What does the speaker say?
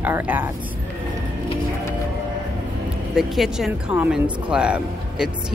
Are at the Kitchen Commons Club. It's